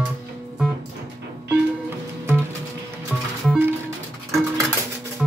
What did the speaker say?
(no speech)